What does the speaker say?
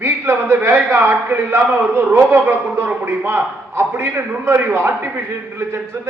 வீட்டுல வந்து வேலைக்கு ஆட்கள் இல்லாம வந்து ரோபோக்களை கொண்டு வர முடியுமா அப்படின்னு நுண்ணறிவு, ஆர்டிபிஷியல் இன்டெலிஜென்ஸ்.